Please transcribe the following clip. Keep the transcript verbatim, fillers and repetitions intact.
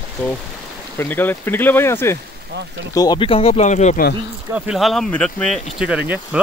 तो फिर निकले फिर निकले भाई यहाँ से। हाँ चलो। तो अभी कहाँ का प्लान है फिर अपना? का फिलहाल हम मिरक में स्टे करेंगे, मतलब।